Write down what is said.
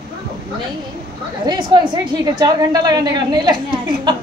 नहीं। अरे इसको ऐसे ही ठीक है, 4 घंटा लगाने का नहीं लगेगा।